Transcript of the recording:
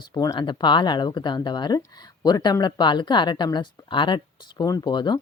Spoon அந்த பால் அளவுக்கு தகுந்தவாறு 1 டம்ளர் பாலுக்கு அரை ஸ்பூன் போதும்.